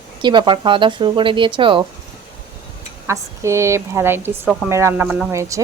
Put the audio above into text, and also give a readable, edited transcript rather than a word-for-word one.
কি ব্যাপার, খাওয়া দাওয়া শুরু করে দিয়েছো? আজকে ভ্যারাইটিস রকমের রান্নাবান্না হয়েছে।